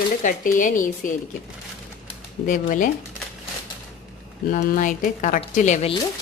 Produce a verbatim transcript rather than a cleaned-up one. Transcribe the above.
കൊണ്ട് കട്ട് ചെയ്യാൻ ഈസി ആയിരിക്കും. ഇതേപോലെ നന്നായിട്ട് കറക്റ്റ് ലെവലിൽ.